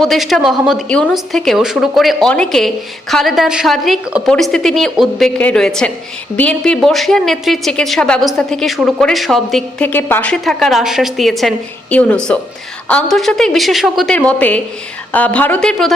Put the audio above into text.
উপদেষ্টা মোহাম্মদ ইউনূস থেকেও শুরু করে অনেকে খালেদার শারীরিক পরিস্থিতি নিয়ে উদ্বেগে রয়েছেন। বিএনপির বর্ষিয়ান নেত্রীর চিকিৎসা ব্যবস্থা থেকে শুরু করে সব দিক থেকে পাশে থাকার আশ্বাস দিয়েছেন ইউনূসও। আন্তর্জাতিক বিশেষজ্ঞদের মতে ভারতের প্রধান